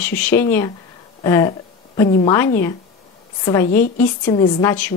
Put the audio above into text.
Ощущение понимания своей истинной значимости.